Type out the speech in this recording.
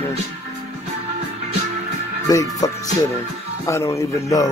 Big fucking sinner. I don't even know.